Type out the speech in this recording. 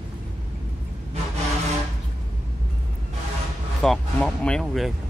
Còn móc méo ghê.